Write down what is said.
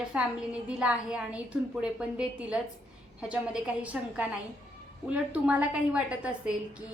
फॅमिलीने दिला आहे आणि इथून पुढे पण देतीलच, ह्याच्यामध्ये काही शंका नाही. उलट तुम्हाला काही वाटत असेल की